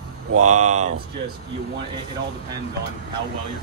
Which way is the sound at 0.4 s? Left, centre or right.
Right.